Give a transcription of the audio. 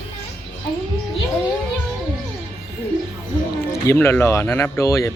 ยิ้มหล่อๆนะนับโดอย่า